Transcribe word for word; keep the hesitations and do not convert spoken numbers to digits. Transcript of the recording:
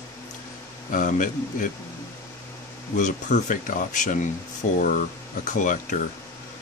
Um, it, it was a perfect option for a collector.